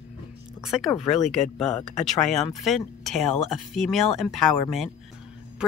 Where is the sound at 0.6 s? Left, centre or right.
Centre.